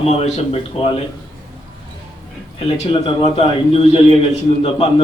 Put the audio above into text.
సమావేశం పెట్టుకోవాలి. ఎలక్షన్ల తర్వాత ఇండివిజువల్గా గెలిచింది తప్ప అందరూ.